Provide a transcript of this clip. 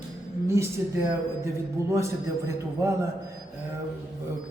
Місце, де відбулося, де врятувала.